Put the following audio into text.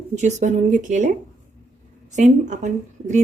Juice बनवून घेतलेले आहे. सेम आपण ग्रीन.